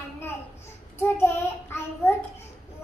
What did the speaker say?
Channel. Today I would